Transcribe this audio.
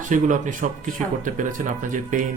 সেগুলো আপনি সব কিছুই করতে পেরেছেন। আপনার যে পেইন।